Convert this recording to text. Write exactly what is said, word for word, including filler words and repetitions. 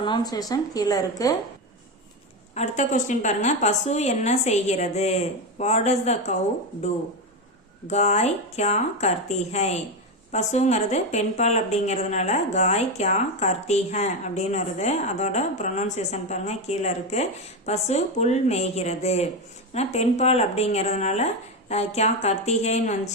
Pronunciation கீழே இருக்குது. அடுத்த கொஸ்டின் பாருங்க. பசு என்ன செய்கிறது? What does the cow do? गाय क्या करती है? பசுங்கிறது பெண்பால் அப்படிங்கிறதுனால गाय क्या करती है அப்படின்னு வருது. அதோட ப்ரொனவுன்சியேஷன் பாருங்க, கீழே இருக்கு. பசு புல் மேய்கிறது. ஆனால் பெண்பால் அப்படிங்கிறதுனால क्या करती हैன்னு வந்துச்சு.